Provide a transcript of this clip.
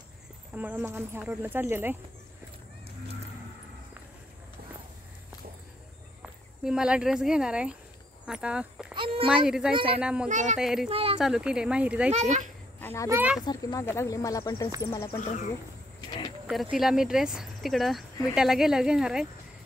त्यामुळं मग आम्ही ह्या रोडनं चाललेलो आहे. मी मला ड्रेस घेणार आहे. आता माहेरी जायचं आहे ना, मग तयारी चालू केली आहे माहेरी जायची. आणि आधी सारखी मागं लागले, मला पण ड्रेस घे, मला पण ड्रेस घे. तर तिला मी ड्रेस तिकडं विट्याला गेल्या घेणार आहे.